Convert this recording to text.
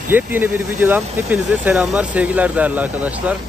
Yepyeni bir videodan hepinize selamlar, sevgiler değerli arkadaşlar.